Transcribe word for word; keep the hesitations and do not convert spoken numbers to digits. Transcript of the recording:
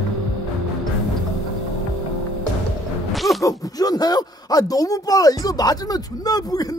보셨나요? 아, 너무 빨라. 이거 맞으면 존나 아프겠네.